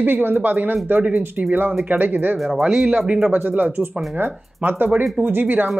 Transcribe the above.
ஜிபிக்கு வந்து பார்த்தீங்கன்னா இந்த 32 இன்ச் டிவிலாம் வந்து கிடைக்குது. வேறு வழி இல்லை அப்படின்ற பட்சத்தில் அதை சூஸ் பண்ணுங்கள். மற்றபடி 2 GB RAM.